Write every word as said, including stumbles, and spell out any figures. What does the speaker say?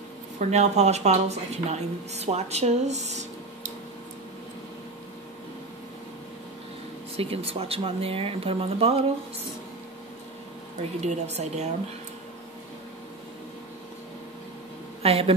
For nail polish bottles, I cannot even swatches. So you can swatch them on there and put them on the bottles. Or you can do it upside down. I have been